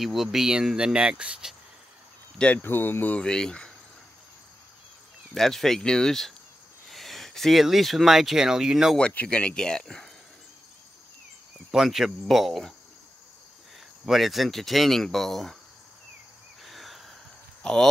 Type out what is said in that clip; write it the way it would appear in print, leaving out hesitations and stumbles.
He will be in the next Deadpool movie. That's fake news. See, at least with my channel, you know what you're gonna get. A bunch of bull. But it's entertaining bull. I'll